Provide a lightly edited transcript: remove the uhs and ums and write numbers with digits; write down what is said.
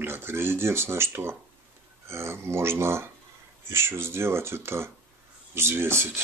Единственное, что можно еще сделать, это взвесить.